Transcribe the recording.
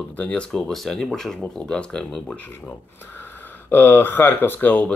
В Донецкой области они больше жмут, в Луганской мы больше жмем. Харьковская область.